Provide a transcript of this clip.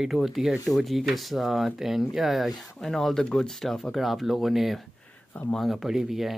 होती है टोजी के साथ and all the good stuff. अगर आप लोगों ने मांगा पढ़ी हुई है।